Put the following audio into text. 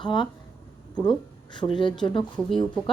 খাওয়া পুরো শরীরের জন্য খুবই উপকার।